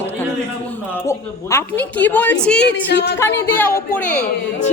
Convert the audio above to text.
আপনি কি বলছি, ছিটকানি দেয়া ওপরে।